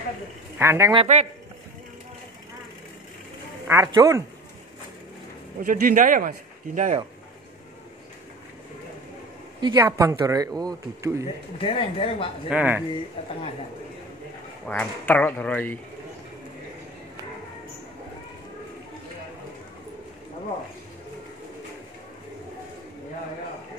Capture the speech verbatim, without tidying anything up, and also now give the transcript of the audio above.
Gandeng mepet. Arjun. Musuh Dinda ya, Mas? Dinda ya. Iki abang dore. Oh, duduk iki. Dereng, dereng, Pak. Di tengah ya. Wanter kok dore iki. Halo.